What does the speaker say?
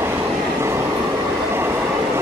(no speech)